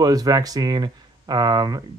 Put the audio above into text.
Vaccine.